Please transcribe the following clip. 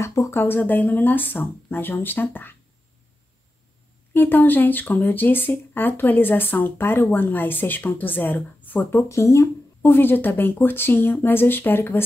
Por causa da iluminação, mas vamos tentar. Então, gente, como eu disse, a atualização para o One UI 6.0 foi pouquinha. O vídeo tá bem curtinho, mas eu espero que vocês